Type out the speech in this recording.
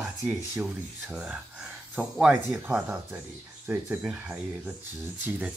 界休旅车啊，从外界跨到这里，所以这边还有一个直击的。